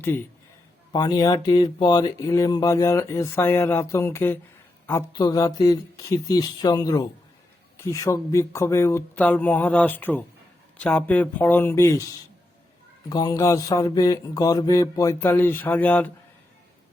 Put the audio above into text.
পানিহাটির পর ইলামবাজার এসআইআর আতঙ্কে আত্মঘাতী ক্ষিতীশচন্দ্র। কৃষক বিক্ষোভে উত্তাল মহারাষ্ট্র, চাপে ফড়নবিশ। গঙ্গা গর্ভে 45,000।